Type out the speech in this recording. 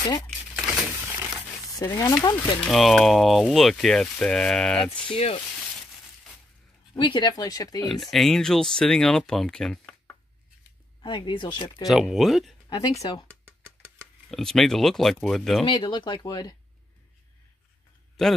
Yeah. Sitting on a pumpkin. Oh, look at that. That's cute. We could definitely ship these. An angel sitting on a pumpkin. I think these will ship good. Is that wood? I think so. It's made to look like wood, though. It's made to look like wood. That